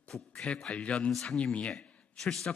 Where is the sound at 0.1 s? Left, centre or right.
Centre.